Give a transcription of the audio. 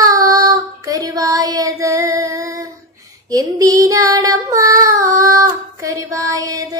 കരുവായത്, എന്തിനാണമ്മ കരുവായത്?